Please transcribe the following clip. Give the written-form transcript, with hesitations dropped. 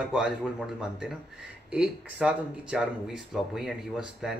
को आज role model मानते हैं ना, एक साथ उनकी चार मूवीज फ्लॉप हुई and he was planning.